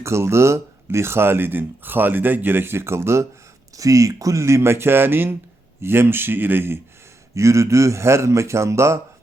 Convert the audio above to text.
Kıldı li Halidin. Halid'e gerekli kıldı. Fi kulli mekanin yemşi ileyhi. Yürüdüğü her mekanda.